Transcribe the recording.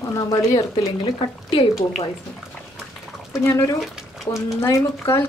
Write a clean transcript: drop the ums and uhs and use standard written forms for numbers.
ഒന്നാം പാൽ ചേർത്തില്ലെങ്കിൽ കട്ടിയായി പോകും പായസം. അപ്പോൾ ഞാനൊരു 1.75